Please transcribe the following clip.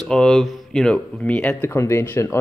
Of, you know, me at the convention.